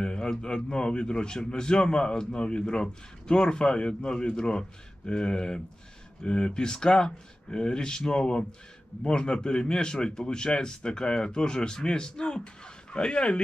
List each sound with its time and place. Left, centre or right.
0.0 s a man's voice: left